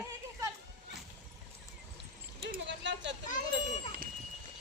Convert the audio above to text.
भुईमुगात लावतात तुम्ही गुरं घेऊन.